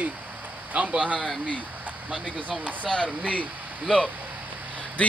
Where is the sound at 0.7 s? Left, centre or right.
Right.